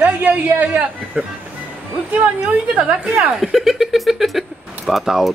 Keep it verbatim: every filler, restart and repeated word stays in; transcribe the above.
やいやいやいや、うちわに置いてただけやん。バターを。